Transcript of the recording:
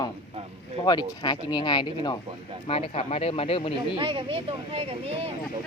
บ่ค่อยได้หากินง่ายๆเด้อพี่น้อง มาเด้อครับ มาเด้อ มาเด้อ มื้อนี้มี ต้มไข่ก็มี ต้มไข่ก็มี